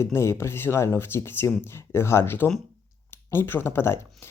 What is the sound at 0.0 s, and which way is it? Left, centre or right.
Speech, left.